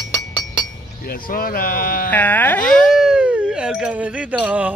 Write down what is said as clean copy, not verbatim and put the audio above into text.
Ya es hora. ¡Ay! El cafecito.